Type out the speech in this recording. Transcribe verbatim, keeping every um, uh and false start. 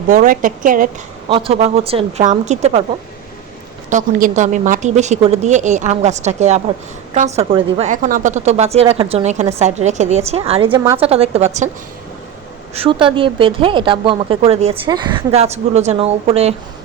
বড় একটা ক্যারেট অথবা হচ্ছে ড্রাম কিনতে পারবো, তখন কিন্তু আমি মাটি বেশি করে দিয়ে এই আম গাছটাকে আবার ট্রান্সফার করে দিব। এখন আপাতত বাঁচিয়ে রাখার জন্য এখানে সাইডে রেখে দিয়েছি। আর এই যে মাচাটা দেখতে পাচ্ছেন, সুতা দিয়ে বেঁধে এটা আব্বু আমাকে করে দিয়েছে, গাছগুলো যেন উপরে।